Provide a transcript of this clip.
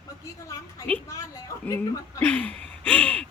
เมื่อกี้ก็ล้างไข่ที่บ้านแล้ว อืม